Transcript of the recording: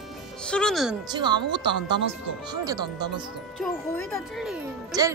수루는 지금 아무것도 안 담았어. 한 개도 안 담았어. 저 거의 다 젤리.